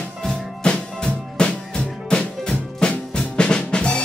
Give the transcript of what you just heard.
(no speech)